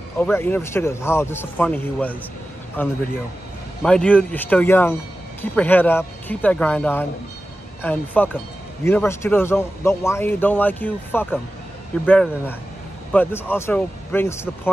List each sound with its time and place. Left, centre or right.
0.2 s a man's voice: centre